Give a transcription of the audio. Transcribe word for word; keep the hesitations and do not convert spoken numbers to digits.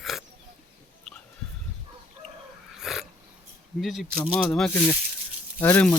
இஞ்சி பிரமாதமாக இருக்குங்க. அருமை.